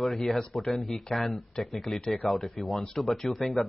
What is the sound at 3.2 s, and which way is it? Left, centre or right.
Speech, left.